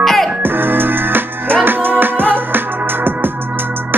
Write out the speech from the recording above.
Hey, come on.